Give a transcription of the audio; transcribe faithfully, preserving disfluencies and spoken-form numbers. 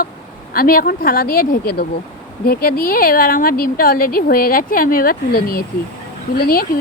আমি এখন থালা দিয়ে ঢেকে দেবো। ঢেকে দিয়ে এবার আমার ডিমটা অলরেডি হয়ে গেছে, আমি এবার তুলে নিয়েছি। তুলে নিয়ে।